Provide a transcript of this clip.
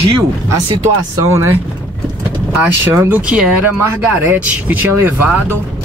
A situação, né? Achando que era Margarete que tinha levado.